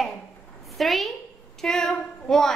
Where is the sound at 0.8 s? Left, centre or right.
Centre.